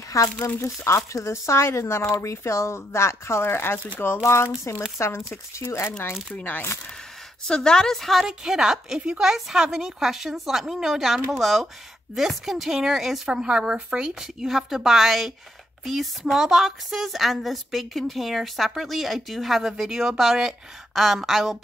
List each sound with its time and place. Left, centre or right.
0.1 s a woman's voice: left
4.2 s a woman's voice: left
5.9 s speech: left
6.3 s speech: left
7.4 s a woman's voice: centre
8.3 s a woman's voice: centre
14.2 s a woman's voice: centre